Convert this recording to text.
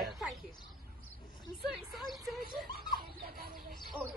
Thank you. I'm so excited. Oh.